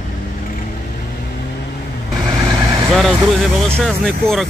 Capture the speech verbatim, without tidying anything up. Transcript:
Зараз, друзі, величезний корок.